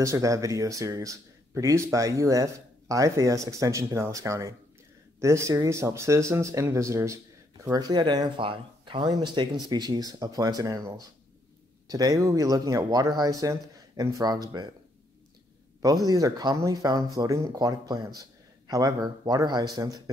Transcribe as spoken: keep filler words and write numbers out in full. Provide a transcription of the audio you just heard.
This or That video series, produced by U F I F A S Extension Pinellas County. This series helps citizens and visitors correctly identify commonly mistaken species of plants and animals. Today we will be looking at water hyacinth and frogsbit. Both of these are commonly found floating aquatic plants. However, water hyacinth